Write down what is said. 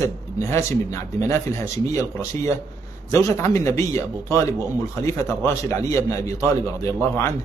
بن هاشم بن عبد مناف الهاشمية القرشية، زوجة عم النبي أبو طالب وأم الخليفة الراشد علي بن أبي طالب رضي الله عنه.